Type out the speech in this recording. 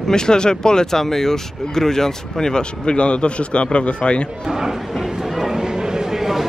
Myślę, że polecamy już Grudziądz, ponieważ wygląda to wszystko naprawdę fajnie.